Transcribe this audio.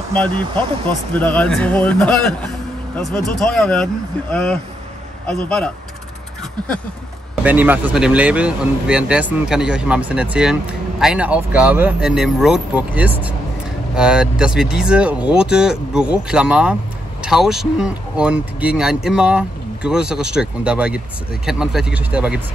Mal die Portokosten wieder reinzuholen, weil das wird so teuer werden. Also weiter. Benny macht das mit dem Label und währenddessen kann ich euch mal ein bisschen erzählen. Eine Aufgabe in dem Roadbook ist, dass wir diese rote Büroklammer tauschen und gegen ein immer größeres Stück. Und dabei gibt's, kennt man vielleicht die Geschichte, aber gibt's